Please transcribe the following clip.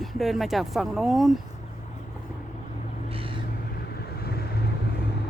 เดินมาจากฝั่งโน้น